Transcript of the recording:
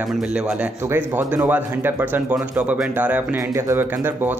Diamond मिलने वाले हैं। तो गाइस बहुत दिनों बाद 100% bonus top up event आ रहा है अपने इंडिया सर्वर के अंदर, बहुत।